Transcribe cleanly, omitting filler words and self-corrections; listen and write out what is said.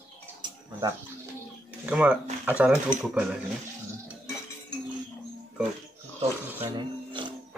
Mantap. Iki mah acaranya cukup bobal lah ini. Tuh. Top bukane.